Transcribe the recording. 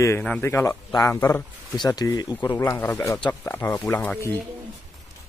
Nanti kalau tak antar bisa diukur ulang, kalau nggak cocok tak bawa pulang lagi.